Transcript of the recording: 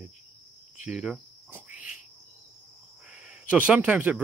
Cheetah. So sometimes it